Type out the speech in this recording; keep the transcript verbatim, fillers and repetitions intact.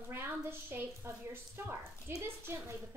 Around the shape of your star. Do this gently because